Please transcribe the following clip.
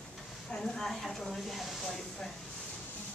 And I have already had a boyfriend.